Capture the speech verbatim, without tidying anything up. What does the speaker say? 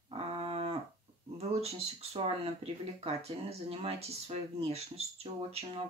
Вы очень сексуально привлекательны, занимаетесь своей внешностью, очень много.